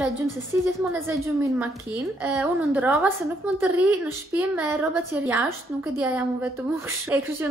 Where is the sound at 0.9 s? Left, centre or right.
Centre.